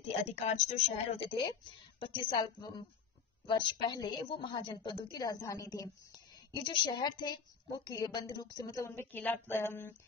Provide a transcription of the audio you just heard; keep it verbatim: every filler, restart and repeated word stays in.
थे। अधिकांश जो शहर होते थे पच्चीस साल वर्ष पहले वो महाजनपदों की राजधानी थी। ये जो शहर थे वो किलेबंद रूप से, मतलब उनमें किला।